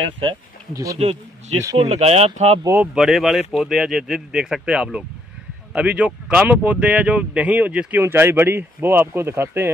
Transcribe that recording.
है और जो जिसको लगाया था वो बड़े बड़े पौधे हैं, देख सकते हैं आप लोग। अभी जो कम पौधे हैं, जो नहीं, जिसकी ऊंचाई बढ़ी, वो आपको दिखाते हैं।